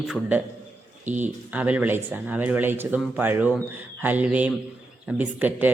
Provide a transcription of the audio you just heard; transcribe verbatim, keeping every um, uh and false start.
Food ഈ അവൽ വിളയിച്ചതാണ്. അവൽ വിളയിച്ചതും പഴവും ഹൽവയും ബിസ്ക്കറ്റ്.